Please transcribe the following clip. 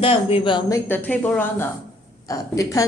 Then we will make the table runner. Depend.